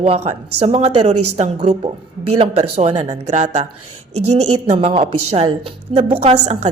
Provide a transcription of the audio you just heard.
Sa mga teroristang grupo bilang persona non grata, iginiit ng mga opisyal na bukas ang